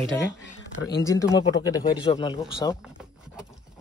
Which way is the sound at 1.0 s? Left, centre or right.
Centre.